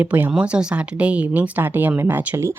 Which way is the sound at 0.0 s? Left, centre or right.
Right.